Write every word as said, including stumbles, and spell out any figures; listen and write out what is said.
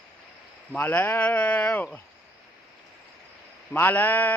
มาแล้ว มาแล้